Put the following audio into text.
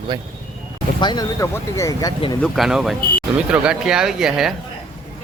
ભાઈ. તો ફાઇનલ મિત્રો, પહોંચી ગયા ગાંઠિયાની દુકાન હો ભાઈ. તો મિત્રો, ગાંઠિયા આવી ગયા છે.